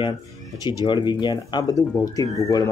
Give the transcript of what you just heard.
પછી જળ વિજ્ઞાન, આ બધું ભૌતિક ભૂગોળમાં.